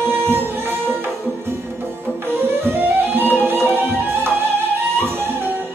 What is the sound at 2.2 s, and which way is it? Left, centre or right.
Music, right.